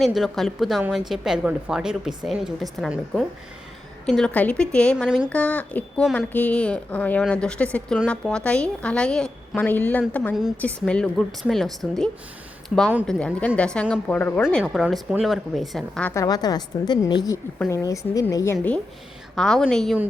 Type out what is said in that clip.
ఇందులో కలుపుదాము అని చెప్పి అదిగోండి 40 రూపీస్ నేను చూపిస్తున్నాను మీకు. ఇందులో కలిపితే మనం ఇంకా ఎక్కువ మనకి ఏమైనా దుష్ట శక్తులు ఉన్నా పోతాయి. అలాగే మన ఇల్లంతా మంచి smell, good smell వస్తుంది, బాగుంటుంది. అందుకని దశాంగం పౌడర్ కూడా నేను ఒక 2 స్పూన్ల వరకు వేసాను. ఆ తర్వాత వేస్తుంది నెయ్యి. ఇప్పుడు నేను వేసింది నెయ్యి అండి. ఆవు నెయ్యి.